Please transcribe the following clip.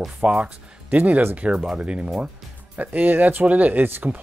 Fox. Disney doesn't care about it anymore. That's what it is. It's